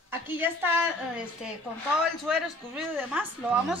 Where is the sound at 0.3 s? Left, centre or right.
Centre.